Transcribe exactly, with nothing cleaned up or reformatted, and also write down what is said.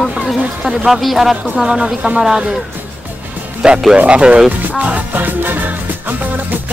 Protože mě to tady baví a rád poznávám nový kamarády. Tak jo, ahoj. Ahoj.